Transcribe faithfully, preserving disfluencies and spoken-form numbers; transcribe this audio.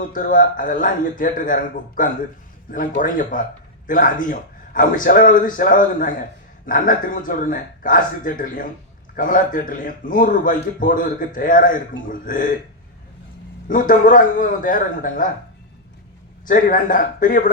நூற்றி ரூபா அதெல்லாம் நீங்கள் தேட்டருக்காரங்களுக்கு உட்காந்து இதெல்லாம் குறைங்கப்பா, இதெல்லாம் அதிகம், அவங்க செலவாகுது செலவாகுன்னாங்க. நான் தான் திரும்ப சொல்கிறேனே, காசி தேட்டர்லேயும் கமலா தேட்டர்லேயும் நூறு ரூபாய்க்கு போடுவதற்கு தயாராக இருக்கும் பொழுது நூற்றம்பது ரூபா அங்கே தயாராக இருக்க மாட்டாங்களா? சரி வேண்டாம், பெரிய படம்.